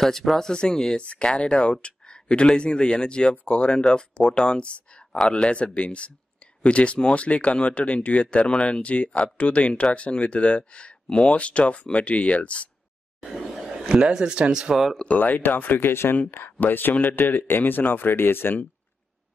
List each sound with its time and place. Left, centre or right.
0.0 s speech: centre; by 12.6 s left
13.2 s speech: centre
15.0 s speech: left